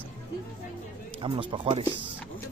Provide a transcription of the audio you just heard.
Vámonos pa' Juárez.